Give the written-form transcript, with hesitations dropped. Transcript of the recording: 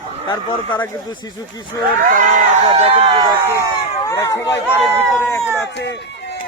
তারপর তারা কিন্তু শিশু কিশোর, তারা আপনারা দেখেন প্রিয় দর্শক, এরা সবাই পানির ভিতরে এখন আছে।